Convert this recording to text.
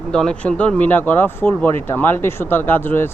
কিন্তু অনেক সুন্দর মিনা করা ফুল বডিটা, মাল্টি সুতার কাজ রয়েছে।